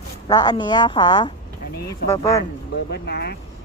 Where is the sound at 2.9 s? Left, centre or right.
Left.